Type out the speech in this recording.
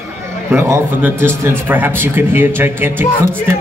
Where off in the distance, perhaps you can hear gigantic footsteps.